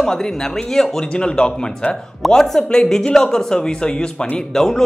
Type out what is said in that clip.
மாதிரி நிறைய ஒரிஜினல் டாக்குமெண்ட்ஸை வாட்ஸ்அப்ல டிஜிலாக்கர் சர்வீஸை யூஸ் பண்ணி டவுன்லோட்.